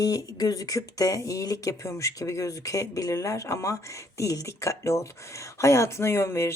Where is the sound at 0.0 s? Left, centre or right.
Left.